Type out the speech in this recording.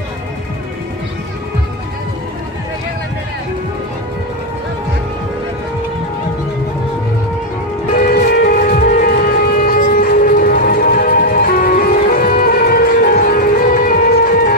(no speech)